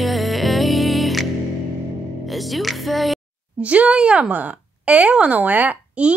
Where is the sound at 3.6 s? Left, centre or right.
Right.